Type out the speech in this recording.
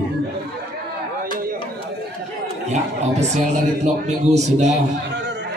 Ya, ofisial dari Blok Minggu sudah.